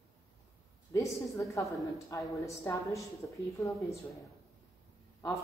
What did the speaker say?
This is the covenant I will establish with the people of Israel. After